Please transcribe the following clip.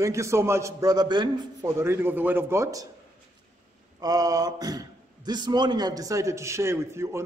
Thank you so much, Brother Ben, for the reading of the Word of God. This morning I've decided to share with you on